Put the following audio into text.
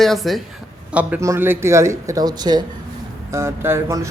আছে আপডেট মডেলের একটি গাড়ি। এটা হচ্ছে টায়ার কন্ডিশন।